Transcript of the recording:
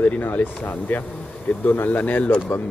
Caterina d'Alessandria che dona l'anello al bambino.